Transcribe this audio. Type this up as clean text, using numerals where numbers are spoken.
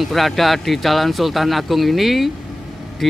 Berada di Jalan Sultan Agung ini di